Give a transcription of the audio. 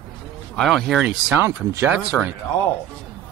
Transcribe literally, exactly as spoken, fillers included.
I don't hear any sound from jets or anything. At all.